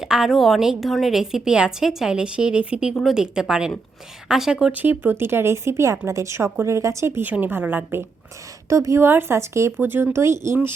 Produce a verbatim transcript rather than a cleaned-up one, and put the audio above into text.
আরও অনেক ধরনের রেসিপি আছে, চাইলে সেই রেসিপিগুলো দেখতে পারেন। আশা করছি প্রতিটা রেসিপি আপনাদের সকলের কাছে ভীষণই ভালো লাগবে। তো ভিউয়ার্স, আজকে এ পর্যন্তই। ইন।